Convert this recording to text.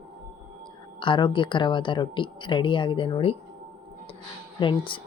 ಆರೋಗ್ಯಕರವಾದ ರೊಟ್ಟಿ ರೆಡಿಯಾಗಿದೆ ನೋಡಿ ಫ್ರೆಂಡ್ಸ್.